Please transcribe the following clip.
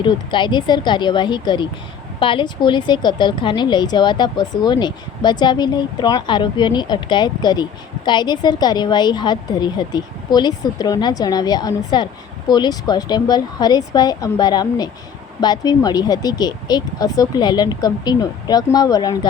વિરુદ્ધ કાયદેસર કાર્યવાહી કરી. પાલેજ પોલીસે કતલખાને લઈ જવાતા પશુઓને બચાવી લઈ ત્રણ આરોપીઓની અટકાયત કરી કાયદેસર કાર્યવાહી હાથ ધરી હતી. પોલીસ સૂત્રોના જણાવ્યા અનુસાર, પોલીસ કોન્સ્ટેબલ હરેશભાઈ અંબારામને બાતમી મળી હતી કે એક અશોક લેલન્ડ કંપનીનો ટ્રકમાં વલણગામ.